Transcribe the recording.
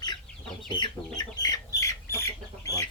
เราต้องเช็คดู ความ